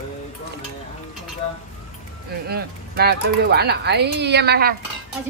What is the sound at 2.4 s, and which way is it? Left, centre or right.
Speech, right.